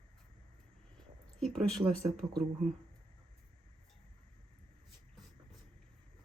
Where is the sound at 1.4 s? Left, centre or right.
Centre.